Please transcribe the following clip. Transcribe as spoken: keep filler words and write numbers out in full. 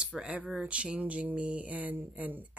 Forever changing me and, and